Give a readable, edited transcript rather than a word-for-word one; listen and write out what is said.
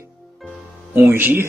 Ungir.